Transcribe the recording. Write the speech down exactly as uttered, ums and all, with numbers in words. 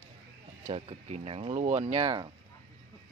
Trời cực kỳ nắng luôn nha.